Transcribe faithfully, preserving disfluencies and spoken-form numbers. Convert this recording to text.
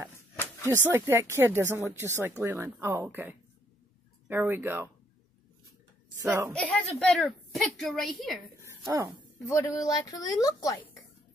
Just like that kid doesn't look just like Leland. Oh, okay. There we go. So it has a better picture right here. Oh. Of what it will actually look like.